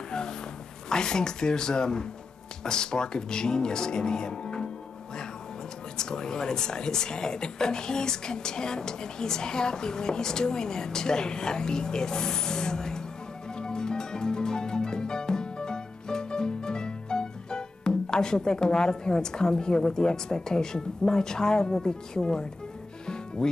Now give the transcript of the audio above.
I think there's a spark of genius in him. Wow, what's going on inside his head? And he's content and he's happy when he's doing that, too. The happiest. Really? I should think a lot of parents come here with the expectation, my child will be cured.